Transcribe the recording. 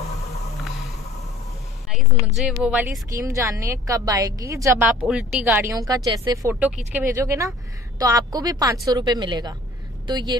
Guys मुझे वो वाली स्कीम जाननी है कब आएगी, जब आप उल्टी गाड़ियों का जैसे फोटो खींच के भेजोगे ना तो आपको भी 500 रुपये मिलेगा। तो ये।